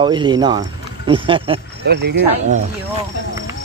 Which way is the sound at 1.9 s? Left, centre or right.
Right.